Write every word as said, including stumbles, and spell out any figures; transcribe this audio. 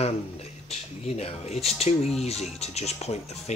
It. You know, it's too easy to just point the finger.